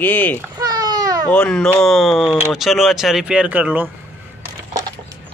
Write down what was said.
हाँ। Oh no, चलो अच्छा रिपेयर कर लो।